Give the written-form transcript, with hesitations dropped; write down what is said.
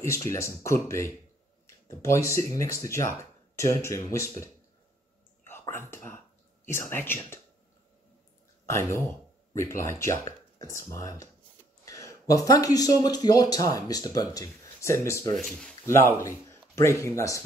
History lesson could be. The boy sitting next to Jack turned to him and whispered, "Your grandpa is a legend." "I know," replied Jack and smiled. "Well, thank you so much for your time, Mr. Bunting," said Miss Verity loudly, breaking the